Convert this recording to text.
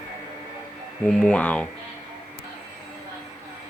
มั่วๆเอา